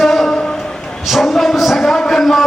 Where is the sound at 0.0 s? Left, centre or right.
Centre.